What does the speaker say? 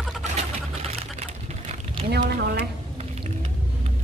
Ini oleh-oleh.